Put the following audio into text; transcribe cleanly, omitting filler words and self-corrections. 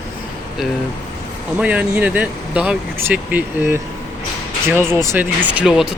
Ama yani yine de daha yüksek bir cihaz olsaydı 100 kW'ı.